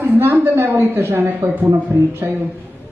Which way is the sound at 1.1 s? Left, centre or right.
Right.